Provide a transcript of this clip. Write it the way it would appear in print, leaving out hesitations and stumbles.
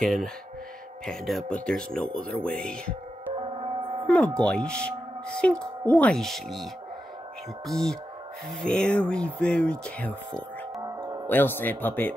Panda, but there's no other way. Remember, guys, think wisely and be very, very careful. Well said, Puppet.